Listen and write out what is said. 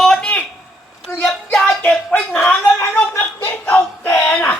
นี่เหรียญยายเก็บไว้นานแล้วนะลูกนักเรียนเก่าแก่น่ะ